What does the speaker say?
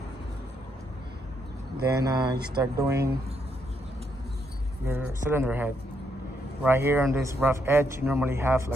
Then you start doing your cylinder head. Right here on this rough edge, you normally have